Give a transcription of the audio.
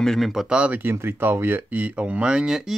Mesmo empatado aqui entre Itália e Alemanha. E